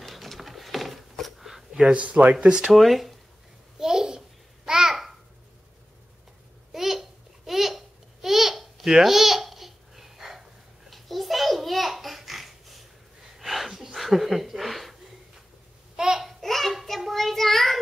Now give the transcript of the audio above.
You guys like this toy? Yeah. Yeah? He's saying it. Let the boys on.